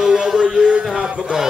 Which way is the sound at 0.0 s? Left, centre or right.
Centre.